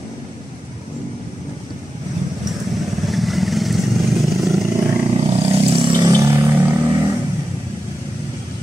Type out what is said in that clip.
(no speech)